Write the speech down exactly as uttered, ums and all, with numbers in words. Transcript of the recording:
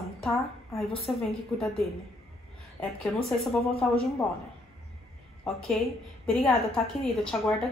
Tá? Aí você vem aqui cuidar dele. É porque eu não sei se eu vou voltar hoje embora. Ok? Obrigada, tá, querida? Te aguardo.